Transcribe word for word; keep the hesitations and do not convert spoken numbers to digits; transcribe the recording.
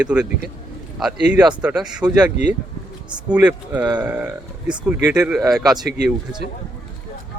ভেতরের দিকে। আর এই রাস্তাটা সোজা গিয়ে স্কুলে, স্কুল গেটের কাছে গিয়ে উঠেছে।